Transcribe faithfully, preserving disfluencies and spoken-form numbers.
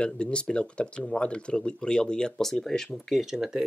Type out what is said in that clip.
بالنسبة لو كتبت له معادلة رياضيات بسيطة، إيش ممكن إيش النتائج.